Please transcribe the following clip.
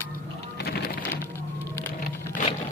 (no speech)